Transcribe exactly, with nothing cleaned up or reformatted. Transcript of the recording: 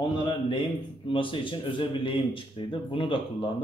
Onlara lehim tutması için özel bir lehim çıktıydı. Bunu da kullandım.